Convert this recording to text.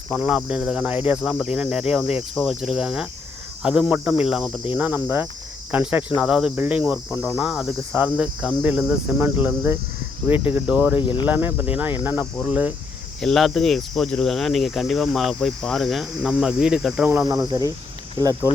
பண்ணலாம் அப்படின்றதுக்கான ஐடியாஸ்லாம் பார்த்திங்கன்னா நிறைய வந்து எக்ஸ்போ வச்சுருக்காங்க. அது மட்டும் இல்லாமல் பார்த்திங்கன்னா நம்ம கன்ஸ்ட்ரக்ஷன், அதாவது பில்டிங் ஒர்க் பண்ணுறோன்னா அதுக்கு சார்ந்து கம்பிலேருந்து சிமெண்ட்லேருந்து வீட்டுக்கு டோரு எல்லாமே பார்த்திங்கன்னா என்னென்ன பொருள் எல்லாத்துக்கும் எக்ஸ்போ வச்சுருக்காங்க. நீங்கள் கண்டிப்பாக போய் பாருங்கள். நம்ம வீடு கட்டுறவங்களா இருந்தாலும் சரி, இல்லை தொழில்.